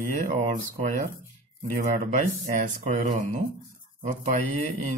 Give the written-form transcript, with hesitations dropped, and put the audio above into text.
A whole square divide by a square വന്നു. അപ്പോൾ pi.